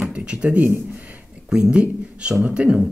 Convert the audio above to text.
I cittadini quindi sono tenuti.